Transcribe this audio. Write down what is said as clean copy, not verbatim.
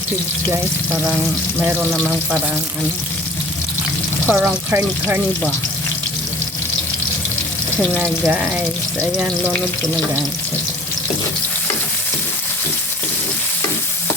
Cubes guys, parang mayroon namang parang ano, parang karni-karni ba. Ito na guys. Ayan, lunod ko na guys.